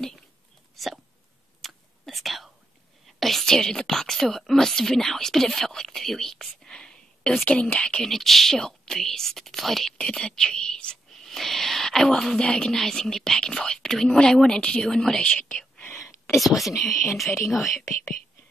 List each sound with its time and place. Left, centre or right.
1.6 s whispering: centre
3.2 s a woman's voice: centre
9.9 s a woman's voice: centre
11.2 s a woman's voice: centre
15.2 s speech: left
16.0 s whispering: left
16.3 s speech: centre